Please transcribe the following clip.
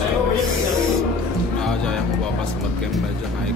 मैं आज आया हूँ बाबा समर कैंप में, जहाँ एक।